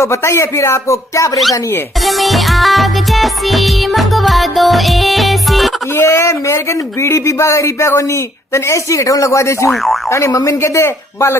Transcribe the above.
तो बताइए फिर आपको क्या परेशानी है? घर में आग जैसी, मंगवा दो एसी। ये मेरे कन बीड़ी पीबा का रिप्या कोनी, तने एसी कठे ऊं लगवा देस्यूं। थाणी मम्मी ने कह दे, बा।